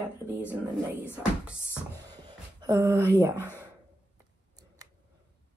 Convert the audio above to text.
These and the Nike socks. Yeah.